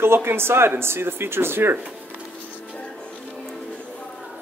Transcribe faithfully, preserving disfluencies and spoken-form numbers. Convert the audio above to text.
A look inside and see the features here.